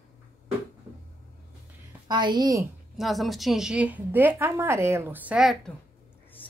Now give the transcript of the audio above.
Aí, nós vamos tingir de amarelo, certo?